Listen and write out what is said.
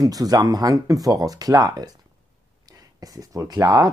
Zusammenhang im Voraus klar ist. Es ist wohl klar,